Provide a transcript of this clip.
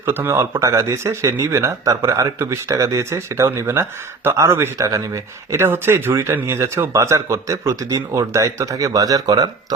প্রথমে অল্প টাকা দিয়েছে, সে নিবে না, তারপরে আরেকটু বেশি টাকা দিয়েছে, সেটাও নিবে না, তো আরো বেশি টাকা নিবে। এটা হচ্ছে এই ঝুড়িটা নিয়ে যাচ্ছে ও বাজার করতে। প্রতিদিন ওর দায়িত্ব থাকে বাজার করার। তো।